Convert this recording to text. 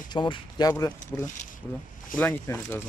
Çamur gel buradan, buradan, buradan. Buradan gitmemiz lazım.